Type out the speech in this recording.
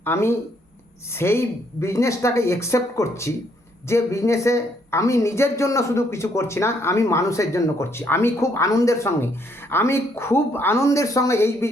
আমি সেই বিজনেসটাকে অ্যাকসেপ্ট করছি যে বিজনেসে আমি নিজের জন্য শুধু কিছু করছি না, আমি মানুষের জন্য করছি। আমি খুব আনন্দের সঙ্গে এই।